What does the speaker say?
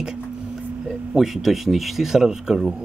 Очень точные часы, сразу скажу.